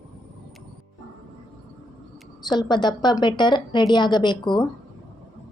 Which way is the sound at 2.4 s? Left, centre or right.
Centre.